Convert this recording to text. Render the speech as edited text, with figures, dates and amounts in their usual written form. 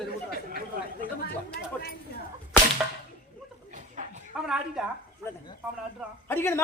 அவனை அடிடா, அவனை அடிறான். அடிக்கணுமா?